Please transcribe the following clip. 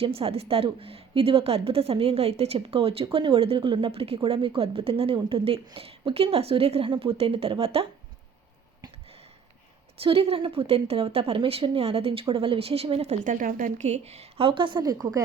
సాధిస్తారు. ఇది ఒక అద్భుత సమయంగా అయితే చెప్పుకోవచ్చు. కొన్ని ఒడిదుడుకులు ఉన్నప్పటికీ కూడా మీకు అద్భుతంగానే ఉంటుంది. ముఖ్యంగా సూర్యగ్రహణం పూర్తయిన తర్వాత పరమేశ్వరుని ఆరాధించుకోవడం వల్ల విశేషమైన ఫలితాలు రావడానికి అవకాశాలు ఎక్కువగా.